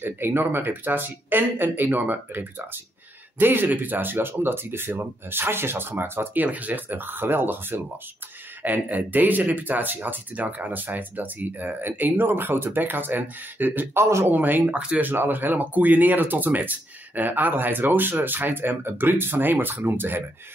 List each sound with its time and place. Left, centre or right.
0.0 s speech: right
6.3 s speech: right
8.6 s speech: right
13.9 s speech: right
14.3 s speech: right